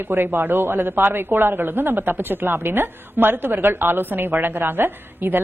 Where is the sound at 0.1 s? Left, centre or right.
Right.